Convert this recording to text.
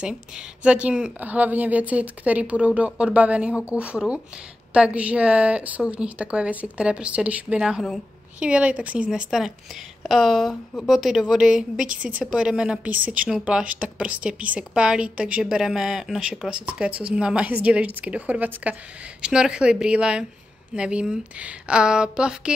Zatím hlavně věci, které půjdou do odbaveného kufru, takže jsou v nich takové věci, které prostě, když by náhodou chyběly, tak se nic nestane. Boty do vody, byť sice pojedeme na písečnou pláž, tak prostě písek pálí, takže bereme naše klasické, co s náma jezdili vždycky do Chorvatska. Šnorchly, brýle, nevím. Plavky.